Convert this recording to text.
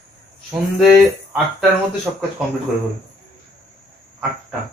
সন্ধে 8টার মধ্যে সব কাজ কমপ্লিট করে ফেলবো। 8টা।